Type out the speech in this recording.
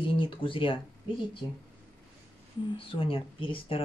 Нитку зря. Видите? Соня перестаралась.